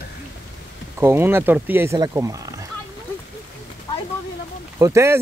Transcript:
Con una tortilla y se la coma. Ay, no, la mona. Ustedes.